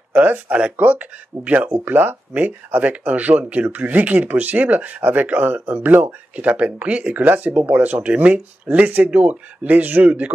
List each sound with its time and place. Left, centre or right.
0.1 s speech: right
0.5 s speech: right
1.7 s speech: right
6.3 s speech: right